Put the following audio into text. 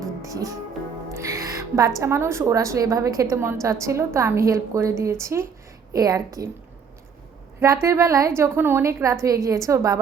বুদ্ধি। বাচ্চা মানুষ, ওর আসলে এভাবে খেতে মন চাচ্ছিল, তো আমি হেল্প করে দিয়েছি এ আর কি। রাতের বেলায় যখন অনেক রাত হয়ে গিয়েছে, ওর বাবা।